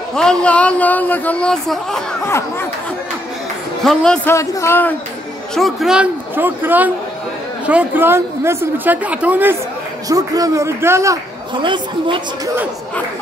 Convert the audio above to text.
الله الله الله، خلصها خلصها يا جدعان. شكرا شكرا شكرا الناس اللي بتشجع تونس، شكرا يا رجاله. خلاص الماتش خلص.